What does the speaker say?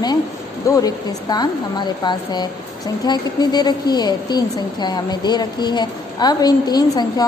में 2 रिक्त स्थान हमारे पास है। संख्या कितनी दे रखी है? 3 संख्याएं हमें दे रखी है। अब इन 3 संख्याओं।